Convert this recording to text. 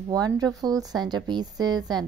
Wonderful centerpieces and